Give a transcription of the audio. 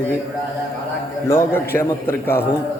லோகக்ஷேமத்திற்காகவும்.